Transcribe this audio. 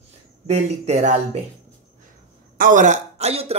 Del literal B. Ahora, hay otra.